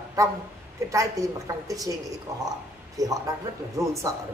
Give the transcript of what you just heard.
Trong cái trái tim và trong cái suy nghĩ của họ thì họ đang rất là run sợ.